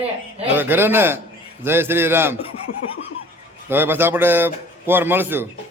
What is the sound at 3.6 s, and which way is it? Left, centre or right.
A man's voice, centre.